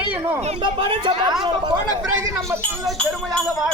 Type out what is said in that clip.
நம்ம பணம் சம்பாதிச்சு போன பிறகு நம்ம பிள்ளை பெருமையாக வாழ.